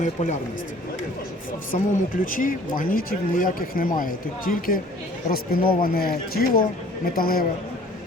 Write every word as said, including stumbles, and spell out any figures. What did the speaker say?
Полярності. В самому ключі магнітів ніяких немає. Тут тільки розпіноване тіло металеве.